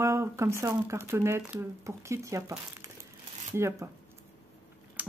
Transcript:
Comme ça, en cartonnette, pour kit, il n'y a pas. Il n'y a pas.